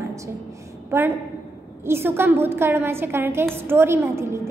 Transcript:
છે, પણ એ શું કામ ભૂતકાળમાં છે? કારણ કે સ્ટોરીમાંથી લીધે.